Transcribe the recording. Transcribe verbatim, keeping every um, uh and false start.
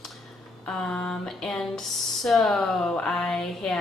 Um, and so I have.